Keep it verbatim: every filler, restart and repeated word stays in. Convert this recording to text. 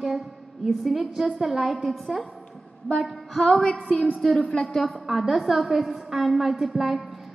Isn't it just the light itself? But how it seems to reflect off other surfaces and multiply.